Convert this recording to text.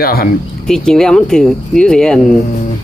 แล้วหั่น ที่จริงแล้วมันถืกอยู่เด้ อัน